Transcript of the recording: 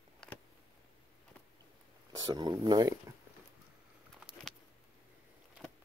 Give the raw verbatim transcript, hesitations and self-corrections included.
Some Moon Knight.